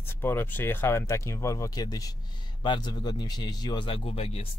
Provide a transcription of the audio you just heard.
Sporo przejechałem takim Volvo kiedyś. Bardzo wygodnie mi się jeździło, zagłówek jest.